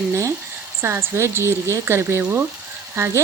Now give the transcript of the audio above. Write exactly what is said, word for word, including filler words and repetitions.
ಎಣ್ಣೆ, ಸಾಸಿವೆ, ಜೀರಿಗೆ, ಕರಿಬೇವು ಹಾಗೆ.